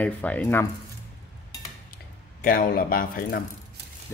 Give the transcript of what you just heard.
2,5, cao là 3,5.